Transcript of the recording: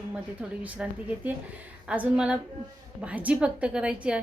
मध्ये थोडी विश्रांती घेते. अजून मला भाजी फक्त करायची आहे.